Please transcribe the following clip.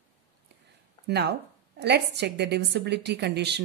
Now, let's check the divisibility condition.